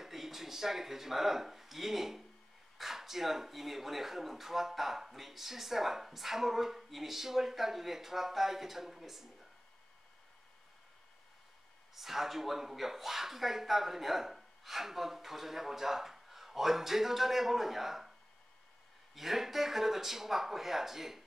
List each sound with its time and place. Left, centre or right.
0.0 s speech: centre
11.9 s speech: centre
19.1 s speech: centre